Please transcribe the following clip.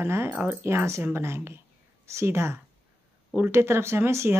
है और यहाँ से हम बनाएंगे सीधा, उल्टे तरफ से हमें सीधा।